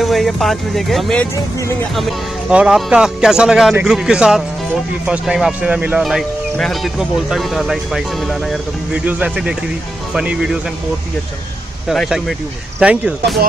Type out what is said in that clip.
हुए ये 5 बजे के। अमेजिंग फीलिंग है। और आपका कैसा लगा ग्रुप के साथ? बहुत ही फर्स्ट टाइम आपसे मैं मिला, लाइक मैं हरप्रीत को बोलता भी था लाइक भाई से मिलाना यार, कभी वीडियोस वैसे देखी थी, funny videos and बहुत ही अच्छा। Nice to meet you. Thank you.